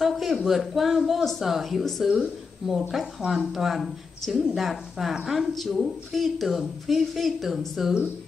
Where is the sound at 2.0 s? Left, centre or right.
Centre.